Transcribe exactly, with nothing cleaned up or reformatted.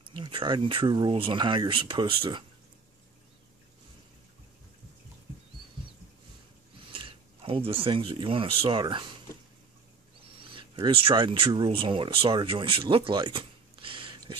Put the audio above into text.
Tried and true rules on how you're supposed to hold the things that you want to solder. There is tried and true rules on what a solder joint should look like. It's